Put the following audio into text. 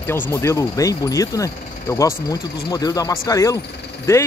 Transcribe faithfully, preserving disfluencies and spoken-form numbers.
Tem uns modelos bem bonitos, né? Eu gosto muito dos modelos da Mascarello. Desde